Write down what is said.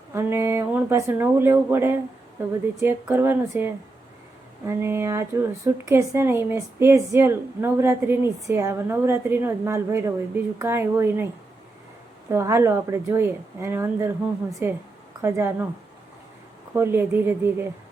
અને ઊણ પાછું નવું લેવું પડે, તો બધું ચેક કરવાનું છે. અને આ સુટકેસ છે ને, એ મેં સ્પેશિયલ નવરાત્રિની જ છે. આ નવરાત્રિનો જ માલ ભર્યો હોય, બીજું કાંઈ હોય નહીં. તો હાલો આપણે જોઈએ એને અંદર શું શું છે ખજાનો. ખોલીએ ધીરે ધીરે.